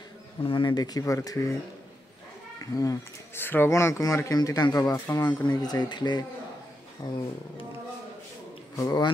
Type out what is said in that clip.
ଆପଣମାନେ ଦେଖିପାରୁଥିବେ ଶ୍ରବଣ କୁମାର କେମିତି ତାଙ୍କ ବାପା ମାଆଙ୍କୁ ନେଇକି ଯାଇଥିଲେ। ଆଉ ଭଗବାନ।